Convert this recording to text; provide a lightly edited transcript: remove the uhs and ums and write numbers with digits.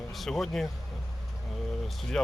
Сьогодні суддя.